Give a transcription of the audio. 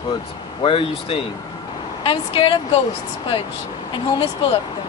But why are you staying? I'm scared of ghosts, Pudge, and home is full of them.